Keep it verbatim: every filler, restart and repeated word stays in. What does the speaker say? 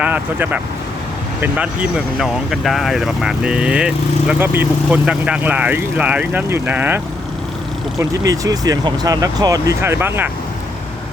ราชก็จะแบบ เป็นบ้านพี่เมืองน้องกันได้อะไรประมาณนี้ แล้วก็มีบุคคลดัง ๆ หลายหลายนั้นอยู่นะ บุคคลที่มีชื่อเสียงของชาวนครมีใครบ้างอะ